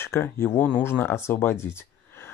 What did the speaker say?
Его нужно освободить.